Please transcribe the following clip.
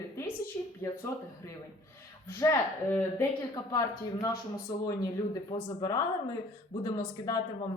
4500 гривень. Вже декілька партій в нашому салоні люди позабирали. Ми будемо скидати вам.